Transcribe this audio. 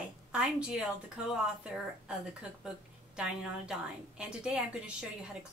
I'm Jill, the co-author of the cookbook Dining on a Dime, and today I'm going to show you how to